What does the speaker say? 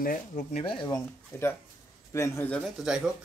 রূপ নেবে এবং এটা প্লেন হয়ে যাবে। তো যাই হোক।